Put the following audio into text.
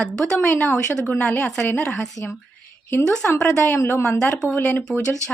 అద్భుతమైన ఔషధ గుణాలే అసలైన రహస్యం. హిందూ సంప్రదాయంలో మందార పువ్వు లేని పూజలు.